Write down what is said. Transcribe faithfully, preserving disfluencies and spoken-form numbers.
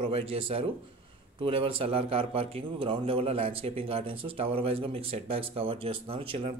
Provide చేశారు. Two levels L R car parking, ground లెవెల్లో landscaping gardens, tower వైజ్గా మీకు set backs cover చేస్తున్నారు. చిల్డ్రన్.